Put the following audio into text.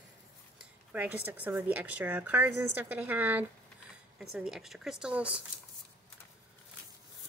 Where I just stuck some of the extra cards and stuff that I had, and some of the extra crystals.